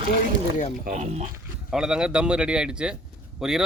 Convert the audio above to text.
கோயிலும் தெரியாம. ஆமாம், அவ்வளோதாங்க, தம்மு ரெடி ஆகிடுச்சு. ஒரு 20.